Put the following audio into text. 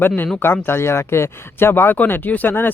બંનેનું કામ ચાલ્યા રાખે. જ્યાં બાળકોને ટ્યુશન અને